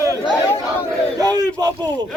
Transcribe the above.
Jai Bapu.